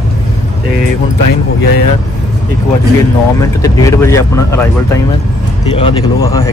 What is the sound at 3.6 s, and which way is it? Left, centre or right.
Speech, centre.